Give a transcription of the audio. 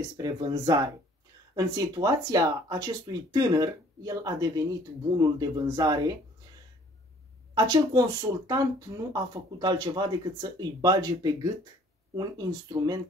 Despre vânzare. În situația acestui tânăr, el a devenit bunul de vânzare. Acel consultant nu a făcut altceva decât să îi bage pe gât un instrument.